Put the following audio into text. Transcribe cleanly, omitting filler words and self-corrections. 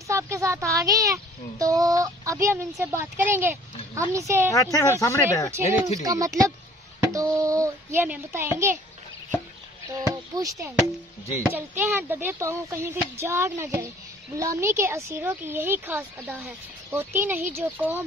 साहब के साथ आ गए हैं, तो अभी हम इनसे बात करेंगे। हम इसे इनसे सामने शेर पूछेंगे, उसका मतलब तो ये हमें बताएंगे, तो पूछते हैं। जी। चलते हैं दबे पाँव, कहीं कोई जाग ना जाए, गुलामी के असीरों की यही खास अदा है, होती नहीं जो कौम।